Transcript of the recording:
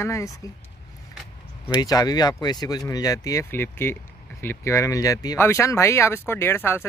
ना इसकी। वही चाबी भी आपको ऐसी कुछ मिल जाती है, फ्लिप की वगैरह मिल जाती है। अब ईशान भाई आप इसको 1.5 साल से